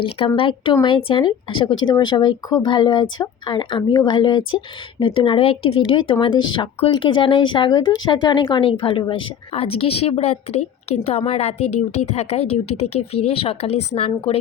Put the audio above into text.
Welcome back to my channel. আশা করছি তোমরা সবাই খুব ভালো আছো আর আমিও ভালো আছি। নতুন আরও একটি ভিডিও তোমাদের সকলকে জানাই স্বাগত, সাথে অনেক অনেক ভালোবাসা। আজকে শিবরাত্রি, কিন্তু আমার রাতে ডিউটি থাকায় ডিউটি থেকে ফিরে সকালে স্নান করে।